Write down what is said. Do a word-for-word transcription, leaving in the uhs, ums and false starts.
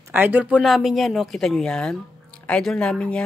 Idol po namin yan, no? Kita nyo yan? Idol namin yan.